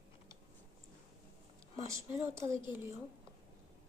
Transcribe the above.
Marshmallow tadı geliyor.